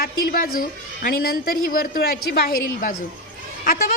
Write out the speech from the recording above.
आतील बाजू आणि नंतर ही वर्तुळाची बाहेरील बाजू. आता.